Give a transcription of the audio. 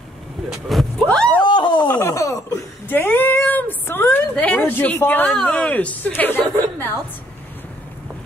Oh! Damn, son! Where'd you There she find goes. this? Okay, that's gonna melt.